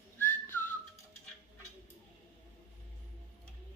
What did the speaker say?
(no speech)